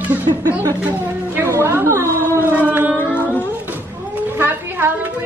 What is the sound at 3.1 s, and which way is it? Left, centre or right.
Music, left.